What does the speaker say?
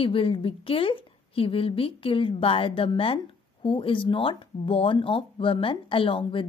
He will be killed. He will be killed by the man who is not born of woman along with.